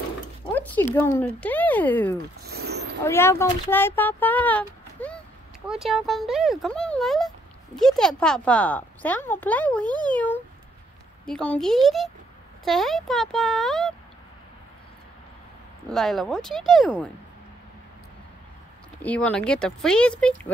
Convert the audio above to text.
What you gonna do? Oh, y'all gonna play Pop Pop? What y'all gonna do? Come on, Layla. Get that Pop Pop. Say, I'm gonna play with him. You gonna get it? Say, hey, Pop Pop. Layla, what you doing? You wanna get the Frisbee?